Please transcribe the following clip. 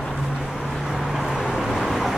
(no speech)